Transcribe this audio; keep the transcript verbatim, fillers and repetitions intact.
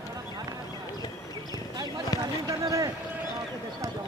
Running करना रे।